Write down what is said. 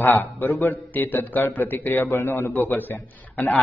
બરોબર, તે તત્કાળ પ્રતિક્રિયા બળનો અનુભવ કરશે. અને.